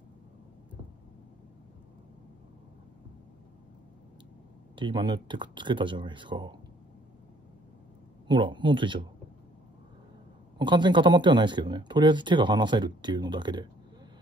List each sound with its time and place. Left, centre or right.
4.7 s speech: centre
8.3 s speech: centre
10.6 s speech: centre